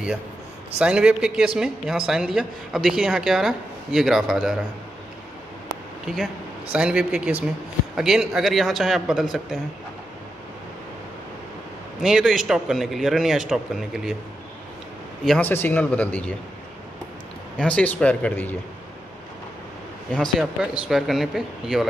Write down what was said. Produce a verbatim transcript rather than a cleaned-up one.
दिया। Sine wave के case में यहाँ साइन दिया, अब देखिए यहाँ क्या आ रहा है, ये ग्राफ आ जा रहा है, ठीक है, साइन वेव के केस में। अगेन अगर यहाँ चाहें आप बदल सकते हैं, नहीं ये तो स्टॉप करने के लिए, रन या स्टॉप करने के लिए। यहाँ से सिग्नल बदल दीजिए, यहाँ से स्क्वायर कर दीजिए, यहाँ से आपका स्क्वायर करने पे ये वाला।